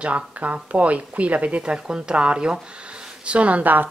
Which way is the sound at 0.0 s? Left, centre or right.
Right.